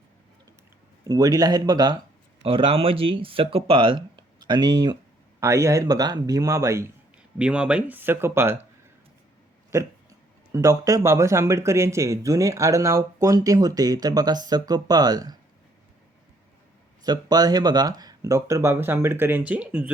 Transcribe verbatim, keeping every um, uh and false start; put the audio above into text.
वडील आहेत बघा रामजी सकपाळ आणि आई आहेत बघा भीमाबाई, भीमाबाई सकपाळ. तर डॉक्टर बाबासाहेब आंबेडकर यांचे जुने आडनाव कोणते होते? तर बघा सकपाळ. सकपाळ हे बघा डॉक्टर बाबासाहेब आंबेडकर यांचे.